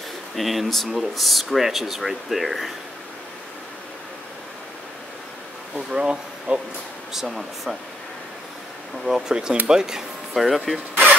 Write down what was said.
And some little scratches right there. Overall, oh, some on the front. Overall, pretty clean bike. Fire it up here.